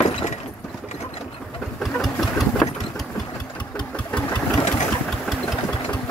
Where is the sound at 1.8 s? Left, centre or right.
Centre.